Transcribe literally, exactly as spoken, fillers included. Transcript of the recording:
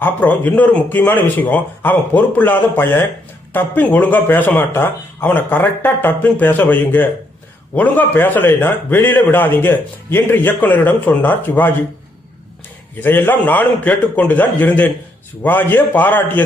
அப்புறம் இன்னொரு முக்கியமான விஷயம், அவன் பொறுப்பில்லாத பையன், டப்பிங் ஒழுங்கா பேச மாட்டான், அவனை கரெக்டா டப்பிங் பேச வையுங்க, ஒழுங்கா பேசலைன்னா வெளியில விடாதீங்க என்று இயக்குனரிடம் சொன்னார் சிவாஜி. இதையெல்லாம் நானும் கேட்டுக்கொண்டுதான் இருந்தேன். சிவாஜியே பாராட்டிய.